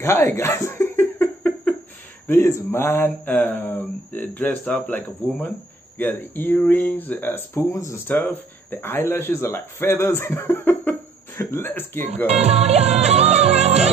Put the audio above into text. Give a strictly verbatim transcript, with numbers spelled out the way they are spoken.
Hi guys. This man um, dressed up like a woman. Got earrings, uh, spoons and stuff. The eyelashes are like feathers. Let's get going.